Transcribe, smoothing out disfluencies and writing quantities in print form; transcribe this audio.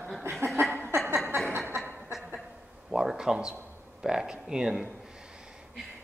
Water comes back in.